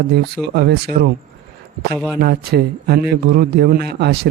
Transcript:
દિવસો હવે શરૂ થવાના છે અને ગુરુદેવના આશીર્વાદ.